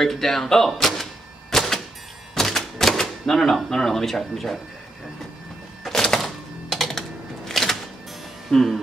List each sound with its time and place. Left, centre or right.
0.0 s speech: centre
1.5 s a sound: centre
2.3 s typewriter: centre
5.9 s typewriter: centre
8.5 s speech: centre